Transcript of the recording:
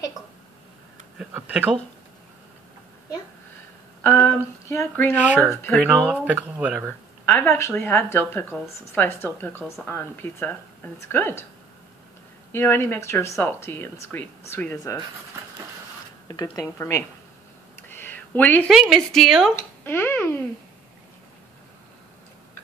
Pickle. A pickle? Yeah. Yeah, green olive, pickle. Sure, Green olive, pickle, whatever. I've actually had dill pickles, sliced dill pickles on pizza, and it's good. You know, any mixture of salty and sweet is a good thing for me. What do you think, Miss Deal? Mmm.